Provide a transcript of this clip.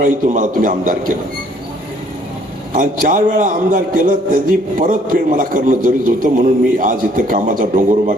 इथून मला तुम्ही आमदार केलं आणि चार वेळा आमदार केलं, त्याची परतफेड मला करणं जरुरीच होतं. म्हणून मी आज इथं कामाचा डोंगर उभा.